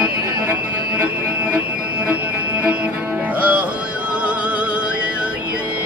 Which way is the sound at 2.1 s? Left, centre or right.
Centre.